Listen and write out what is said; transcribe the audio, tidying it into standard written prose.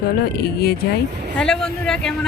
চলো এগিয়ে যাই। হ্যালো বন্ধুরা, কেমন